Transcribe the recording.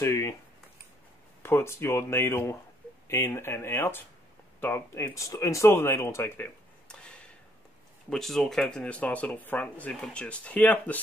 To put your needle in and out. Install the needle and take it out, which is all kept in this nice little front zipper just here. The